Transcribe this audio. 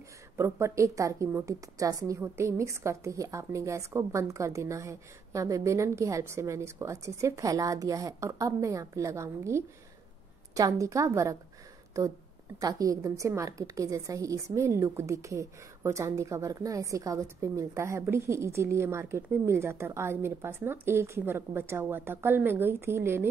Proper एक तार की मोटी चाशनी होते ही मिक्स करते ही आपने गैस को बंद कर देना है। यहाँ पे बेलन की हेल्प से मैंने इसको अच्छे से फैला दिया है और अब मैं यहाँ पे लगाऊंगी चांदी का वर्क, तो ताकि एकदम से मार्केट के जैसा ही इसमें लुक दिखे। और चांदी का वर्क ना ऐसे कागज पे मिलता है, बड़ी ही इजीली ये मार्केट में मिल जाता है। और आज मेरे पास ना एक ही वर्क बचा हुआ था, कल मैं गई थी लेने।